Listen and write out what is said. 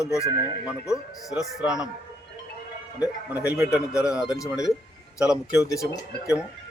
కోసము మనకు శిరస్త్రాణం అంటే మన హెల్మెట్ అనేది ధరించడం అనేది చాలా ముఖ్య ఉద్దేశము, ముఖ్యము.